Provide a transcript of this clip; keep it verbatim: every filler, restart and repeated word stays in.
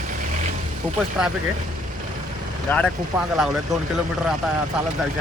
खूपच ट्रॅफिक आहे, गाड्या खूप मागं लागल्या. दोन किलोमीटर आता चालत जायचे.